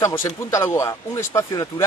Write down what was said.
Estamos en Punta Lagoa, un espacio natural.